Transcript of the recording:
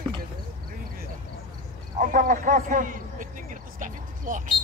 عبد الله قاسم.